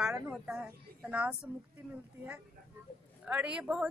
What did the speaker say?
होता है, तनाव से मुक्ति मिलती है और ये बहुत।